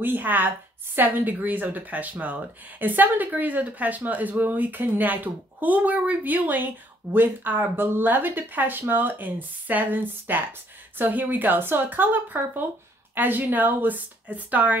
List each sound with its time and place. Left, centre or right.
0.0 s speech: right